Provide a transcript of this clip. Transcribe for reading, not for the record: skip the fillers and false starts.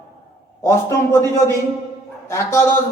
অষ্টমপতি যদি একাদশ।